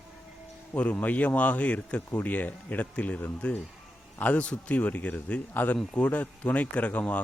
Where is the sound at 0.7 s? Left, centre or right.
Centre.